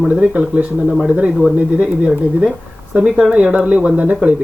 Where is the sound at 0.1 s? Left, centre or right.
Right.